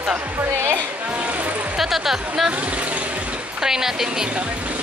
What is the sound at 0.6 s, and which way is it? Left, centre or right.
Speech, right.